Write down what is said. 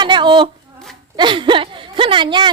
ได้โอ ขนาดย่าง